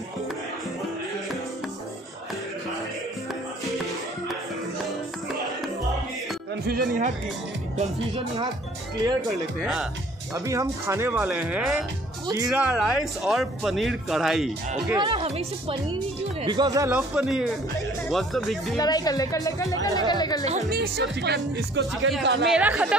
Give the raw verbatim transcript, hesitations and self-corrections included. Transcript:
Confusion यहाँ confusion यहाँ clear कर लेते हैं। हाँ। अभी हम खाने वाले हैं जीरा राइस और पनीर कढ़ाई। ओके, हमेशा पनीर ही क्यों रहता? Because I love paneer. What's the big deal? लड़ाई कर ले कर ले कर ले कर ले कर ले कर ले। हमेशा इसको चिकन इसको चिकन खाना। मेरा खत्म।